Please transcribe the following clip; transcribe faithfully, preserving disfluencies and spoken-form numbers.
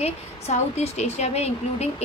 South east Asia में, including.